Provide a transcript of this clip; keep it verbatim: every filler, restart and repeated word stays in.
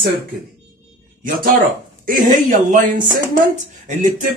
Circle. يا ترى إيه هي ال line segment اللي بتبقى؟